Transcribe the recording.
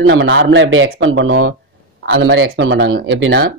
நம்ம நார்மலாக எப்படி எக்ஸ்பெண்ட் பண்ணுவோம் அந்த மாதிரி எக்ஸ்பெண்ட் பண்ணுறாங்க. எப்படின்னா,